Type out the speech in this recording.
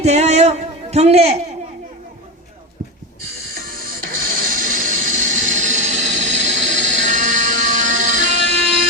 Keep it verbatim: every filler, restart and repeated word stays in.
대하여 경례.